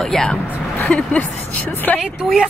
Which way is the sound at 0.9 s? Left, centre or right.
Centre.